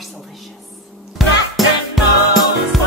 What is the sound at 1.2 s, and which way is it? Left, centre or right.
Music, centre.